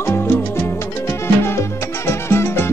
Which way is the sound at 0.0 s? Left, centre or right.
Left.